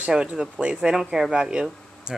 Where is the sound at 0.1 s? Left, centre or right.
Centre.